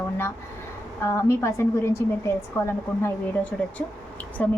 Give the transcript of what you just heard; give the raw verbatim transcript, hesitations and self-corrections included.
ఉన్న మీ పర్సన్ గురించి మీరు తెలుసుకోవాలనుకుంటున్న ఈ వీడియో చూడొచ్చు. సో మీ.